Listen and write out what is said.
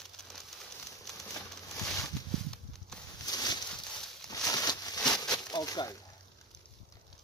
OK.